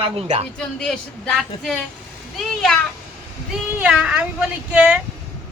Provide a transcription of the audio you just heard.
আগুনটা। পিছন দিয়ে ডাকছে, দিয়া দিয়া। আমি বলি কে?